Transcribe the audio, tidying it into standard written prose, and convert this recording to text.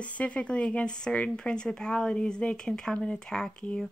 Specifically against certain principalities, they can come and attack you.